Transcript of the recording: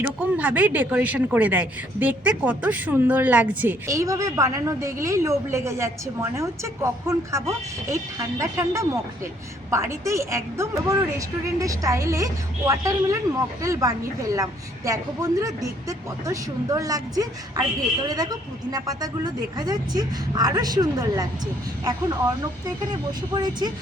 এরকমভাবেই ডেকোরেশন করে দেয়। দেখতে কত সুন্দর লাগছে। এইভাবে বানানো দেখলেই লোভ লেগে যাচ্ছে, মনে হচ্ছে কখন খাবো এই ঠান্ডা ঠান্ডা মকটেল। বাড়িতেই একদম বড় রেস্টুরেন্টের স্টাইলে ওয়াটারমেলন মকটেল বানিয়ে ফেললাম। দেখো বন্ধুরা, দেখতে কত সুন্দর লাগছে। আর ভেতরে দেখো পুদিনা পাতাগুলো দেখা যাচ্ছে, আরও সুন্দর লাগছে। এখন অর্ণব তো এখানে বসে পড়েছে।